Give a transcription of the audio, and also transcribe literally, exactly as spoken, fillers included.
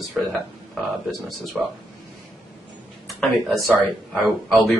For that uh, business as well. I mean, uh, sorry, I, I'll be.